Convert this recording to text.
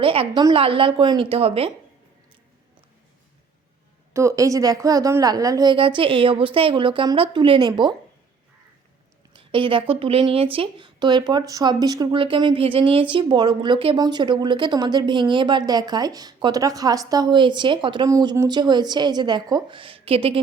একদম লাল লাল করে নিতে হবে। তো এই যে দেখো একদম লাল লাল হয়ে গেছে। এই অবস্থায় এগুলোকে আমরা তুলে নেব। এই যে দেখো তুলে নিয়েছি। তো এরপর সব বিস্কুটগুলোকে আমি ভেজে নিয়েছি, বড়গুলোকে এবং ছোটোগুলোকে। তোমাদের ভেঙে এবার দেখাই কতটা খাস্তা হয়েছে, কতটা মুচমুচে হয়েছে। এই যে দেখো খেতে।